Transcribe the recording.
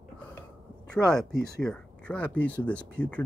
Try a piece here. Try a piece of this putrid.